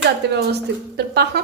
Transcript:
जाते व्यवस्थित. तर पहा.